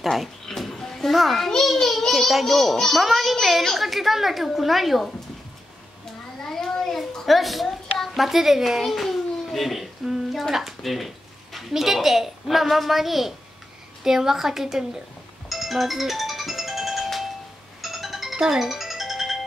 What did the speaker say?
帯。来ない。携帯どう？ママにメールかけたんだけど来ないよ。よし、待っててね。うん、ほら。見てて、今ママに電話かけてみる。まず誰？